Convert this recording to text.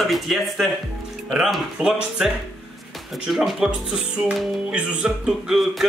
Jeste RAM pločice. Znači, RAM pločice su izuzetnog.